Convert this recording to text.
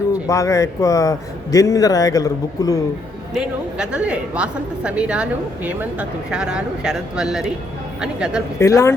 బాగా ఎక్కువ దేని మీద రాయగలరు బుక్కులు? నేను గజలే, వాసంత సమీరాలు, హేమంత తుషారాలు, శరద్వల్లరి అని గజల్. ఎలాంటి